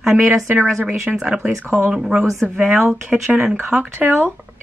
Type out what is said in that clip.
I made us dinner reservations at a place called Rosevale Kitchen and Cocktail.